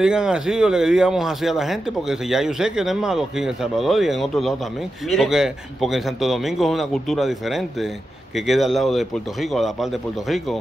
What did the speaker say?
Digan así o le digamos así a la gente, porque ya yo sé que no es malo aquí en El Salvador y en otros lados también. Mire. Porque en Santo Domingo es una cultura diferente, que queda al lado de Puerto Rico, a la par de Puerto Rico.